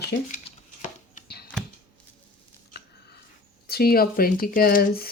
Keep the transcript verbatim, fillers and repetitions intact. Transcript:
Three of Pentacles.